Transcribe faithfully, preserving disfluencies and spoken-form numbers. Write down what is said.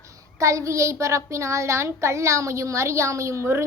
கல்வியை பரப்பினால்தான் கல்லாமையும் அறியாமையும்.